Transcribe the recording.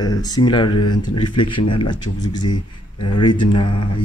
Similar reflection ያላቸው ብዙ ጊዜ red እና።